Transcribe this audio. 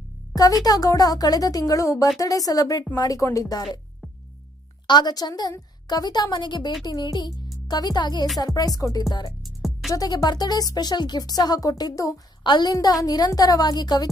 ಕವಿತಾ ಗೌಡ ಕಳೆದ ತಿಂಗಳು birthday celebrate ಮಾಡಿಕೊಂಡಿದ್ದಾರೆ. ಆಗ ಚಂದನ್ ಕವಿತಾ ಮನೆಗೆ ಭೇಟಿ ನೀಡಿ ಕವಿತಾಗೆ ಸರ್ಪ್ರೈಸ್ ಕೊಟ್ಟಿದ್ದಾರೆ. ಜೊತೆಗೆ birthday special gift ಸಹ ಕೊಟ್ಟಿದ್ದು, ಅಲ್ಲಿಂದ ನಿರಂತರವಾಗಿ ಕವಿತಾ.